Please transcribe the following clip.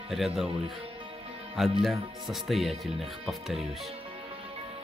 Рядовых, а для состоятельных, повторюсь.